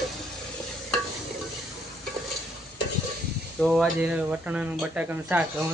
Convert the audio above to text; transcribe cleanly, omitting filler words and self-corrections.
તો આજે વટાણાનું બટાકાનું શાક.